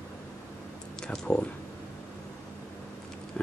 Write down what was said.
ครับผม